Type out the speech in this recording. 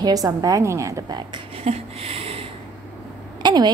Hear some banging at the back. Anyway,